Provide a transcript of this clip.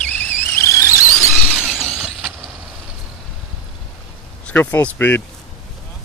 Just go full speed.